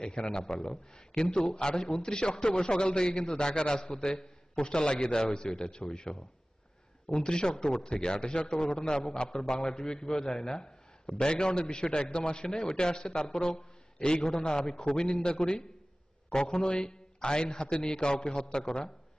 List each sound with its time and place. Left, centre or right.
0.0 s a man's voice: left